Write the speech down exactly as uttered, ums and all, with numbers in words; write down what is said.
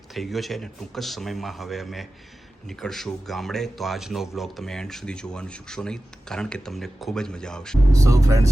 થઈ ગયો છે અને ટૂંક જ સમયમાં હવે અમે નીકળશું ગામડે. તો આજનો વ્લોગ તમે એન્ડ સુધી જોવાનું ચૂકશો નહીં, કારણ કે તમને ખૂબ જ મજા આવશે. So friends.